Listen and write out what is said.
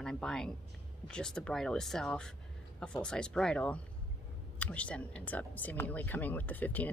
I'm buying just the bridle itself, a full-size bridle, which then ends up seemingly coming with the 15.